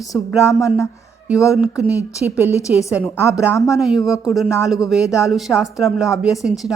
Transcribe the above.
సుబ్రాహ్మణ యువకునిచ్చి పెళ్లి చేసెను. ఆ బ్రాహ్మణ యువకుడు 4 వేదాలు శాస్త్రంలో అభ్యసించిన.